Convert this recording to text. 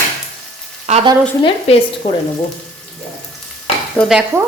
আদা রসুনের পেস্ট করে নেব। তো দেখো।